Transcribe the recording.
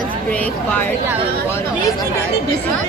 Break part 2 और।